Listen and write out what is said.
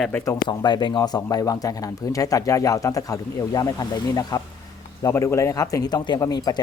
ใบตรง2ใบใบงอ2ใบวางจานขนานพื้นใช้ตัดหญ้ายาวตั้งแต่เข่าถึงเอวหญ้าไม่พันใบมีดนะครับ เรามาดูกันเลยนะครับ สิ่งที่ต้องเตรียมก็มีปัจจัย